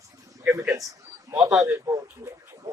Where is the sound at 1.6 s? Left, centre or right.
Right.